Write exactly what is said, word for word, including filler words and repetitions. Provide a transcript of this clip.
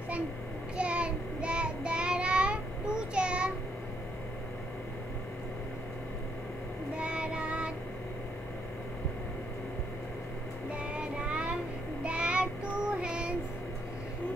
There, there are two chairs. There are there are there are two hands.